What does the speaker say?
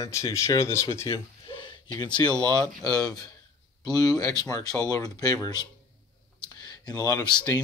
To share this with you. You can see a lot of blue X marks all over the pavers and a lot of stain.